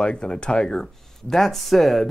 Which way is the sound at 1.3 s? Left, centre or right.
Centre.